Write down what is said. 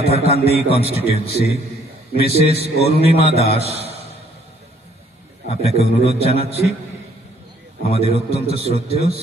Patharkandi constituency Mrs Arunima Das, আপনাকে অনুরোধ জানাচ্ছি আমাদের অত্যন্ত শ্রদ্ধেয়।